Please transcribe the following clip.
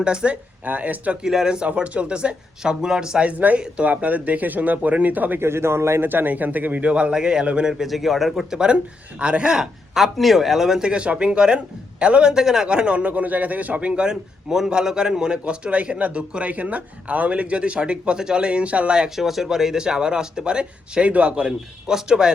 আছে, stock clearance offer চলতেছে, সবগুলোর সাইজ নাই, তো আপনাদের দেখে সুন্দর পরে নিতে হবে। কেউ যদি অনলাইনে চান, এখান থেকে ভিডিও ভালো লাগে অ্যালোভেনের পেজে গিয়ে অর্ডার করতে পারেন। আর হ্যাঁ, আপনিও অ্যালোভেন থেকে শপিং করেন, অ্যালোভেন থেকে না করেন অন্য কোনো জায়গা থেকে শপিং করেন, মন ভালো করেন, মনে কষ্ট রাখেন না, দুঃখ রাখেন না। আওয়ামী লীগ যদি সঠিক পথে চলে ইনশাল্লাহ 100 বছর পর এই দেশে আবারও আসতে পারে, সেই দোয়া করেন, কষ্ট পায়।